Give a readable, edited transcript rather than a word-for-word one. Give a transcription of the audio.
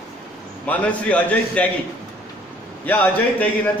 माननीय श्री अजय त्यागी. या अजय त्यागीनं.